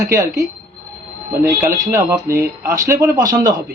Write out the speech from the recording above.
থাকে আর কি, মানে কালেকশনের অভাব নেই, আসলে পরে পছন্দ হবে।